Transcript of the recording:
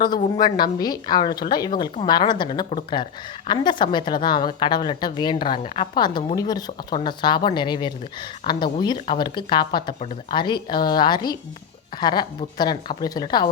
உண்மைன்னு நம்பி அவனு சொல்ல இவங்களுக்கு மரண தண்டனை கொடுக்குறாரு. அந்த சமயத்தில் தான் அவங்க கடவுள்கிட்ட வேண்டுறாங்க. அப்போ அந்த முனிவர் சொன்ன சாபம் நிறைவேறுது. அந்த உயிர் அவருக்கு காப்பாற்றப்படுது. ஹரி ஹர புத்திரன் அப்படின்னு சொல்லிட்டு.